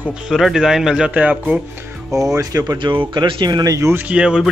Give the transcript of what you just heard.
खूबसूरत डिज़ाइन मिल जाता है आपको। और इसके ऊपर जो कलर स्कीम इन्होंने यूज़ की है वो भी।